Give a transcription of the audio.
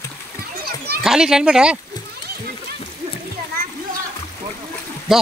ఖాళీ ఇట్లా అనబెట్టా.